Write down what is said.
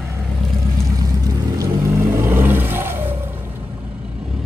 (no speech)